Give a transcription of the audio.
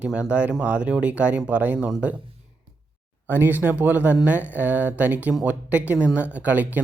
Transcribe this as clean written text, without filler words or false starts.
എന്തായാലും ആദിലയോട് ഈ കാര്യം പറയുന്നുണ്ട്. അനീഷിനെ പോലെ തന്നെ തനിക്കും ഒറ്റയ്ക്ക് നിന്ന് കളിക്കുന്ന.